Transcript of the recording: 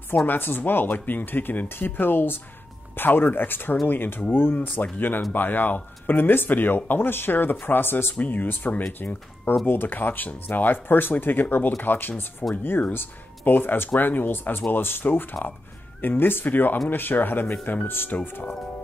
Formats as well, like being taken in tea pills, powdered externally into wounds like Yunnan Baiyao. But in this video, I want to share the process we use for making herbal decoctions. Now, I've personally taken herbal decoctions for years, both as granules as well as stovetop. In this video, I'm going to share how to make them stovetop.